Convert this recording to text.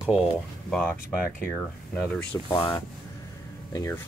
Coil box back here, another supply, and your